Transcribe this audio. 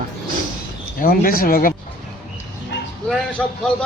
এখন বেশিরভাগ। সব ফল।